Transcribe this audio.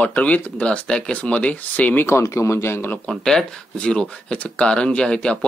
Water with glass, त्या केसमध्ये semi concave म्हणजे angle of contact zero. ह्याचं कारण जे आहे ते आपण.